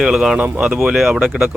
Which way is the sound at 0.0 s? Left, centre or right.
Centre.